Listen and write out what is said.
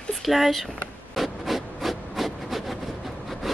Bis gleich.